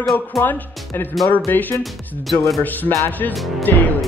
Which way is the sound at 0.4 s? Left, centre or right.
Left.